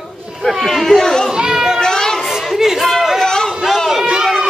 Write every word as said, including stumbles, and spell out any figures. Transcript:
No. No. Denise. No. No.